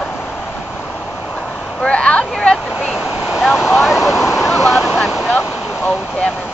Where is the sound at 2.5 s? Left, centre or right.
Centre.